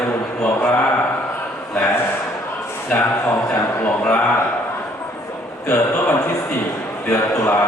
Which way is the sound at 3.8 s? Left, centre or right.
Left.